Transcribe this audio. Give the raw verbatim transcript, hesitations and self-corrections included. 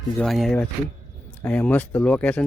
જો અહીંયા આવ્યા છીએ, અહીંયા મસ્ત લોકેશન.